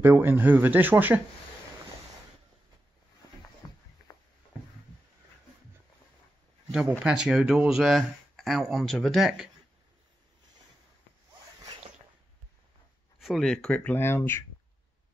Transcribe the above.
Built-in Hoover dishwasher. Double patio doors there out onto the deck. Fully equipped lounge.